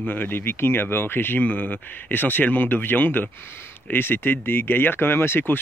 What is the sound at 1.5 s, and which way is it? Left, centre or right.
Speech, left.